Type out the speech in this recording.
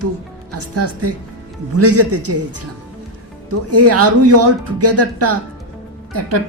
আস্তে আস্তে ভুলে যেতে চেয়েছিলাম। তো এই আর we all টুগেদারটা একটা।